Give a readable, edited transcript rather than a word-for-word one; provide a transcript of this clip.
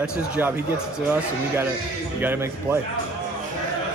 That's his job. He gets it to us, and we gotta make the play.